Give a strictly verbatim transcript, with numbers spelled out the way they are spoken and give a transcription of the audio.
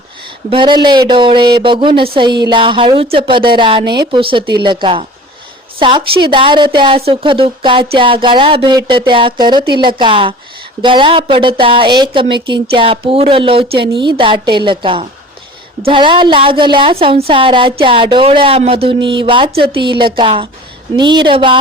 भरले डोळे बघून सईला हळूच पदराने पुसतील का? साक्षीदार त्या सुखदुःखाच्या गळा भेट त्या करतील का? गळा पडता एकमेकींच्या पूरलोचनी दाटेल का? झळा लागल्या संसाराच्या डोळ्यामधुनी वाचतील का? नीर.